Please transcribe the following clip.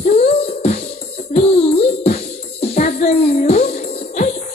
U V W X.